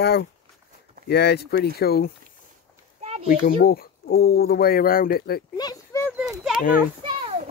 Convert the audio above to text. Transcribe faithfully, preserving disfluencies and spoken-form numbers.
Yeah, it's pretty cool. We can Daddy, you... walk all the way around it. Look. Let's build the den Um, ourselves.